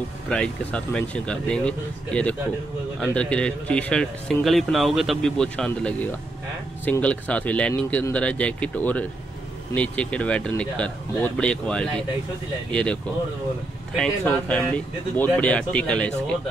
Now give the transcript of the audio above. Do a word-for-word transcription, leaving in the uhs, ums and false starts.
Price के साथ mention कर देंगे। ये देखो अंदर के T shirt single ही बनाओगे तब भी बहुत शानदार लगेगा। सिंगल के साथ भी लाइनिंग के अंदर है जैकेट और नीचे के डिवाइडर निक्कर, बहुत बढ़िया क्वालिटी। ये देखो thanks for family, बहुत बढ़िया आर्टिकल है इसके।